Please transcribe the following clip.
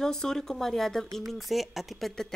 సూర్యకుమార్ యాదవ్ ఇన్నింగ్సే అతిపెద్ద.